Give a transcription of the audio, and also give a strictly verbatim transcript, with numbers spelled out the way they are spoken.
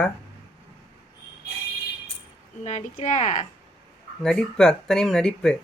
நடிக்கிற. நடிப்பு அத்தனையும் நடிப்பு.